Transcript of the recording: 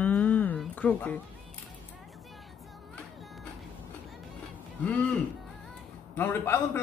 그러게. 나 원래 빨간.